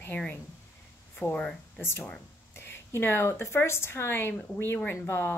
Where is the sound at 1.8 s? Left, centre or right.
Left.